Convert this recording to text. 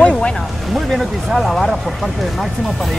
Muy buena. Muy bien utilizada la barra por parte de Máximo para